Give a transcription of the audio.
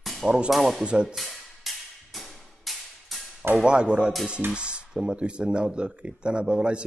Arusaamatused, auvahekorrad ja siis tõmmati üksteisel näod lõhki. Tänapäeval asi.